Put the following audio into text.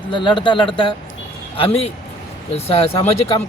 लढता लढता आम्ही सामाजिक काम.